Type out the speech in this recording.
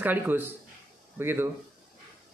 Sekaligus. Begitu.